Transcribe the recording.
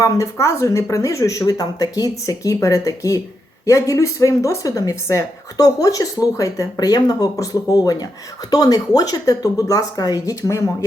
Вам не вказую, не принижую, що ви там такі, сякі, перетакі. Я ділюсь своїм досвідом і все. Хто хоче, слухайте, приємного прослуховування. Хто не хочете, то, будь ласка, йдіть мимо.